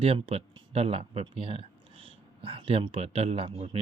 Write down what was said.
ลี่ยมเปิดด้านหลังแบบนี้ฮะ เลี่ยมเปิดด้านหลังแบบนี้